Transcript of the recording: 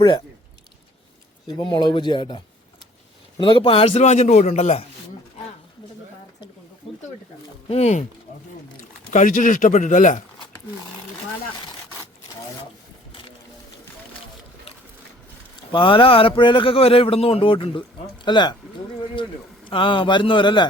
ഇപ്പം മുളക് ബജിയാ കേട്ടാ. ഇവിടുന്നൊക്കെ പാഴ്സൽ വാങ്ങിച്ചിട്ട് പോയിട്ടുണ്ടല്ലേ? കഴിച്ചിട്ട് ഇഷ്ടപ്പെട്ടിട്ടല്ലേ? പാല ആലപ്പുഴയിലൊക്കെ വരെ ഇവിടുന്ന് കൊണ്ടുപോയിട്ടുണ്ട് അല്ലേ? ആ വരുന്നവരല്ലേ?